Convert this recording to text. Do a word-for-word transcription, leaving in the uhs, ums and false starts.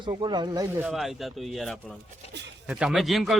છોકરો લઈ જશે. આવી જતો યાર આપણને. તમે જેમ કરો.